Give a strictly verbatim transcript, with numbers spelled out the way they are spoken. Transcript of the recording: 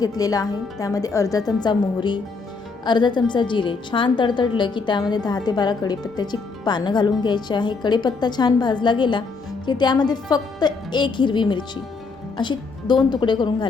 घेतलेला आहे. त्यामध्ये अर्धा चमचा मोहरी, अर्धा चमचा जिरे. छान तडतडलं की त्यामध्ये दहा ते बारा कढीपत्त्याची पानं घालून घ्यायची आहे. कढीपत्ता छान भाजला गेला की त्यामध्ये फक्त एक हिरवी मिरची अशी दोन तुकडे करून घाल.